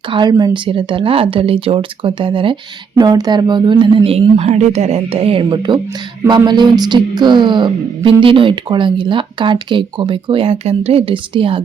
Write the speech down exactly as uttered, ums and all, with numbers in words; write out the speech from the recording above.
ಕಾಳು ಮೆಣಸು ಇರುತ್ತಲ್ಲ, ಅದರಲ್ಲಿ ಜೋಡಿಸ್ಕೋತಾ ಇದ್ದಾರೆ. ನೋಡ್ತಾ ಇರ್ಬೋದು ನನ್ನನ್ನು ಹೆಂಗೆ ಮಾಡಿದ್ದಾರೆ ಅಂತ ಹೇಳ್ಬಿಟ್ಟು. ಮಾಮೂಲಿ ಒಂದು ಸ್ಟಿಕ್ ಬಿಂದಿನೂ ಇಟ್ಕೊಳ್ಳೋಂಗಿಲ್ಲ, ಕಾಟಿಗೆ ಇಟ್ಕೋಬೇಕು, ಯಾಕಂದರೆ ದೃಷ್ಟಿ.